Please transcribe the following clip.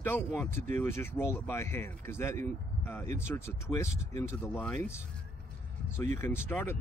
Don't want to do is just roll it by hand, because that inserts a twist into the lines. So you can start at